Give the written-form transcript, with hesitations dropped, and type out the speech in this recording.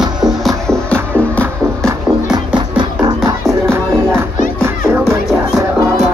Up, up till the morning light. Feel good, yeah, I feel alright.